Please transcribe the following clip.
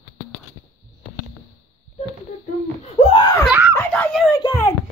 I got you again!